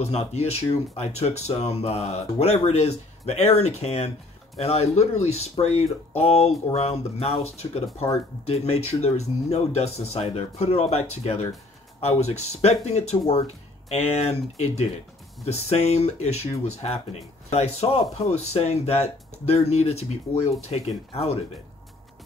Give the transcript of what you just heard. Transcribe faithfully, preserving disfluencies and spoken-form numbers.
Was not the issue. I took some, uh, whatever it is, the air in a can, and I literally sprayed all around the mouse, took it apart, did made sure there was no dust inside there, put it all back together. I was expecting it to work, and it didn't. The same issue was happening. I saw a post saying that there needed to be oil taken out of it.